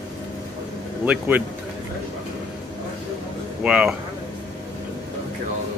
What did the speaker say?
Liquid. Wow.